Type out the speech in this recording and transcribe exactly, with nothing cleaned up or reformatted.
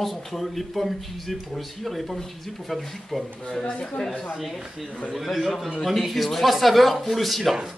Entre les pommes utilisées pour le cidre et les pommes utilisées pour faire du jus de pomme. On utilise trois saveurs pour le cidre.